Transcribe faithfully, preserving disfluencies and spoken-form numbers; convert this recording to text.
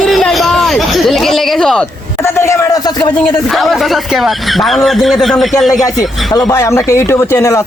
নাই ভাই। তাহলে কে লেগেছ? তাদেরকে মারো সাবস্ক্রাইব জিঙ্গেতেছি। আবার সাবস্ক্রাইবার। বাংলা জিঙ্গেতেছি, আমরা কে লেগে আছি। হ্যালো ভাই, আমরা কে ইউটিউব চ্যানেল আছে।